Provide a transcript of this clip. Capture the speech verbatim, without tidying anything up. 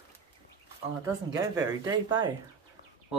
Oh, it doesn't go very deep, eh? Well,